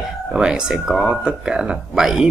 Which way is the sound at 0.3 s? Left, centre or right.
Centre.